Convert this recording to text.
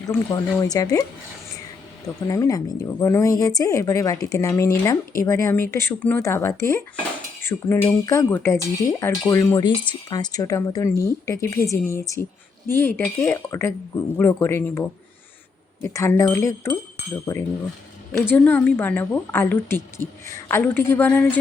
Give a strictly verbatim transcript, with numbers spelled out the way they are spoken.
একদম ঘন হয়ে যাবে, তখন আমি নামিয়ে দেবো। ঘন হয়ে গেছে, এবারে বাটিতে নামিয়ে নিলাম। এবারে আমি একটা শুকনো তাওয়াতে শুকনো লঙ্কা, গোটা জিরে আর গোলমরিচ পাঁচ ছটা মতো নিয়ে এটাকে ভেজে নিয়েছি। দিয়ে এটাকে ওটা গুঁড়ো করে নিব। ঠান্ডা হলে একটু গুঁড়ো করে নিব। এর জন্য আমি বানাবো আলু টিক্কি। আলু টিক্কি বানানোর জন্য।